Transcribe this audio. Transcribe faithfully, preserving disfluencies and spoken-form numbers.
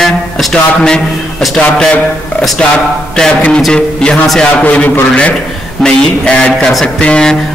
Stock में, stock tab stock tab के नीचे यहाँ से आप कोई भी प्रोडक्ट नहीं ऐड कर सकते हैं।